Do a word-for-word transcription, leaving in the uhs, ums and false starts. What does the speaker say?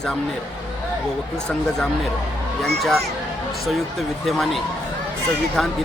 जामनेर व वकील संघ जामनेर यांच्या संयुक्त विद्यमाने संविधान दिन.